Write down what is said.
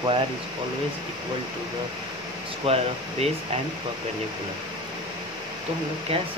Square is always equal to the square of base and perpendicular. तो हम लोग कह